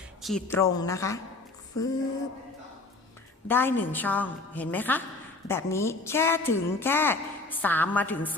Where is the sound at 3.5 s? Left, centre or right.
Centre.